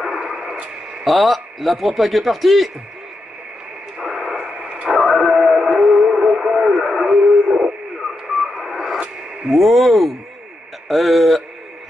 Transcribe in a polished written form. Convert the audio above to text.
Ah, la propague est partie. Wow.